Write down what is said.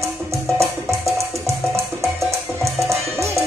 (no speech)